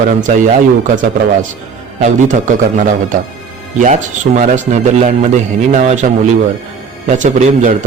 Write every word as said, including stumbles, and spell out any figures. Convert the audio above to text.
या युवकाचा प्रवास अगदी थक्क करणारा होता. याच सुमारास नेदरलँडमध्ये हेनी नावाच्या मुलीवर याचं प्रेम जडतं.